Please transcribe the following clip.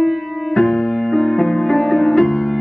(no speech)